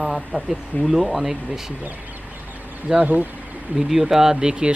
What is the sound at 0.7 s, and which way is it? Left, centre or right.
Speech, left.